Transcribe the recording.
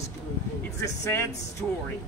It's a sad story.